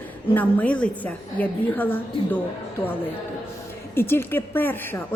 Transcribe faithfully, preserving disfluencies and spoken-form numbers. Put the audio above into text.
На милицях я бігала до туалету. І тільки перша.